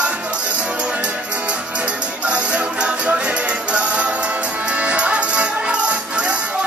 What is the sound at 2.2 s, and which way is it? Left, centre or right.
Music, right.